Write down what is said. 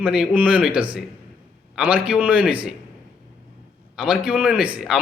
মানে উন্নয়ন হইতাছে। আমার কি উন্নয়ন হয়েছে? আমার কি উন্নয়ন হয়েছে?